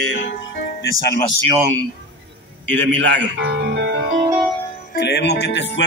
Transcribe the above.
De salvación y de milagro. Creemos que este esfuerzo.